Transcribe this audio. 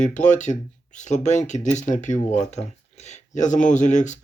Платі слабенький, десь на пів вата. Я замовив з AliExpress.